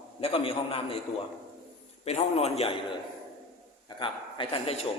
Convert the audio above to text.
แล้วก็มีห้องน้ำในตัว เป็นห้องนอนใหญ่เลย นะครับ ให้ท่านได้ชม